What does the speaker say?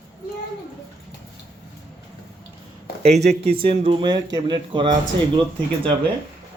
এই যে কিচেন রুমের ক্যাবিনেট করা আছে, এগুলোর থেকে যাবে।